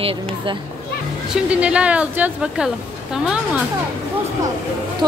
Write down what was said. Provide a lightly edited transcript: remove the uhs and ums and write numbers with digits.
Yerimize. Şimdi neler alacağız bakalım. Tamam mı?